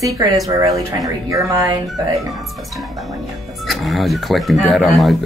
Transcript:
Secret is we're really trying to read your mind, but you're not supposed to know that one yet. Ah, you're collecting data on my.